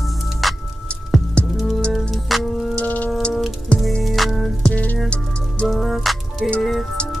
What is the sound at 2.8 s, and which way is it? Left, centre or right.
Music, left.